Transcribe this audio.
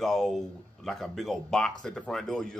old box at the front door. You